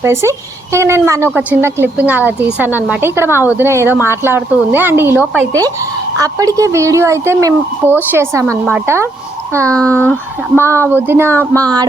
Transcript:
చెప్పేసి ఇక నేను మన ఒక చిన్న క్లిప్పింగ్ అలా తీసాను అనమాట. ఇక్కడ మా వదిన ఏదో మాట్లాడుతూ ఉంది. అండ్ ఈ లోపు అయితే అప్పటికే వీడియో అయితే మేము పోస్ట్ చేసామన్నమాట. మా వదిన మా.